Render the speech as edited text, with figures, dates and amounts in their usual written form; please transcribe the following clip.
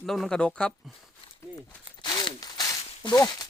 ต้นมันกระดกครับ นี่ นู่น ดู